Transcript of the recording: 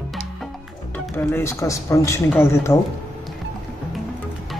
तो पहले इसका स्पंज निकाल देता हूँ।